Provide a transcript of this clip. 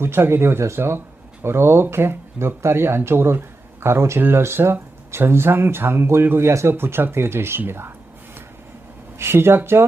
부착이 되어져서 이렇게 넙다리 안쪽으로 가로질러서 전상장골극에서 부착되어져 있습니다. 시작점.